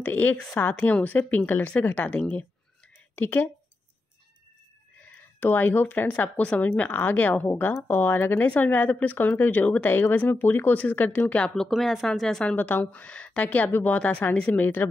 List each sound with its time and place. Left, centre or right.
0.0 s speech: left
0.7 s a woman's voice: left
1.0 s speech: left
3.2 s speech: left
5.0 s speech: left
6.2 s speech: left
7.7 s speech: left
11.7 s a woman's voice: centre
12.5 s a woman's voice: left
13.7 s speech: left
13.9 s a woman's voice: left
14.5 s speech: left